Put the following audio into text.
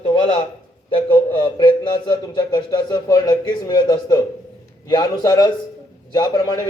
तुम्हाला त्या प्रयत्नाचं, तुमच्या कष्टाचं फळ नक्कीच मिळत असतं. यानुसारच ज्याप्रमाणे.